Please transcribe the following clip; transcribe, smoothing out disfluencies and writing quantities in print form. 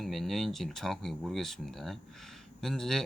몇 년인지를 정확하게 모르겠습니다. 현재.